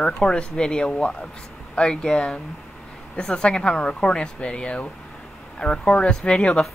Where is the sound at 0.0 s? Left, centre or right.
Centre.